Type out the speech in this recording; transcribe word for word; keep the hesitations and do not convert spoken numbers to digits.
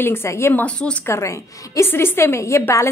Feelings है, ये महसूस कर रहे हैं इस रिश्ते में, ये बैलेंस।